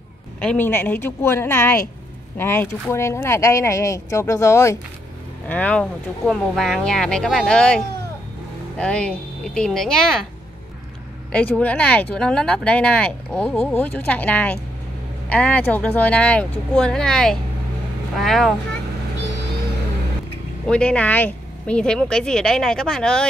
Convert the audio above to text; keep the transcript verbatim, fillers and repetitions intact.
Đây mình lại thấy chú cua nữa này. Này, chú cua đây nữa này, đây này, chộp được rồi. Nào, một chú cua màu vàng nhạt này các bạn ơi. Đây, đi tìm nữa nhá. Đây chú nữa này, chú đang nấp nấp ở đây này. Ôi, ôi, ôi, chú chạy này. À, chộp được rồi này, chú cua nữa này. Wow. Ui, đây này, mình nhìn thấy một cái gì ở đây này các bạn ơi.